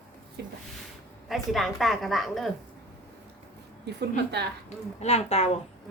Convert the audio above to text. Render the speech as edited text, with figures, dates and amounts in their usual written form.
กินไป ไปสิล้างตากระล้างเด้อ มีฝุ่นเข้าตา ล้างตาบ่